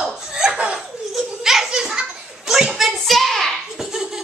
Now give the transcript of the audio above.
This is bleeping sad!